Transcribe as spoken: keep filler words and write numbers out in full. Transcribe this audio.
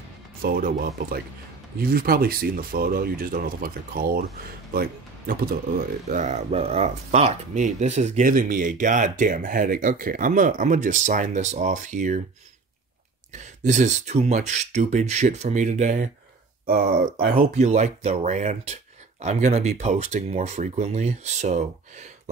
photo up of like, you've probably seen the photo, you just don't know what the fuck they're called. But like, I'll put the, uh, uh, uh, fuck me, this is giving me a goddamn headache. Okay, I'm gonna, I'm gonna just sign this off here. This is too much stupid shit for me today. Uh, I hope you liked the rant. I'm gonna be posting more frequently, so.